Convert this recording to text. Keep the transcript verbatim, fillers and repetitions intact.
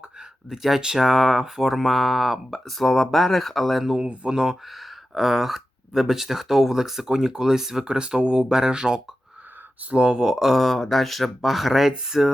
Дитяча форма б- слова берег, але ну воно, е, х- вибачте, хто в лексиконі колись використовував бережок слово. Е, дальше багрець.